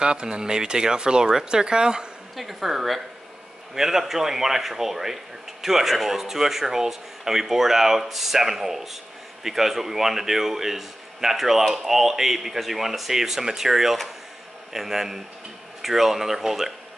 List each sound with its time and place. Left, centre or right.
0.0 s speech: right
2.3 s speech: centre